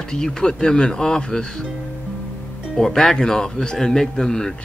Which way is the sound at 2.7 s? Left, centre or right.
Centre.